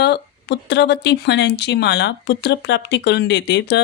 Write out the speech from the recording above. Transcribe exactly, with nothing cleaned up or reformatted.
पुत्रवती मण्यांची माला पुत्रप्राप्ती करून देते. तर.